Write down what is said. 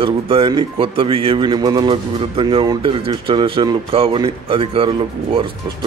జరుగుతాయని, కొత్తవి ఏవి నిబంధనలకు విరుద్ధంగా ఉంటే రిజిస్ట్రేషన్లు కావని అధికారులకు వారు స్పష్టం.